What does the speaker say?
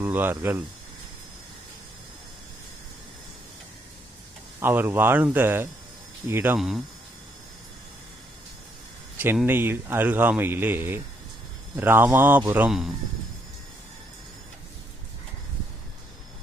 சொல்வார்கள். அவர் வாழ்ந்த இடம் சென்னையில் அருகாமையிலே ராமாபுரம்.